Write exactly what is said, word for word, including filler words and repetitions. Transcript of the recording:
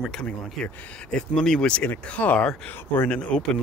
Coming along here. If Mummy was in a car or in an open